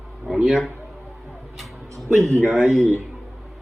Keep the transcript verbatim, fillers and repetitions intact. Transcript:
เอาเนี้ย นี่ไง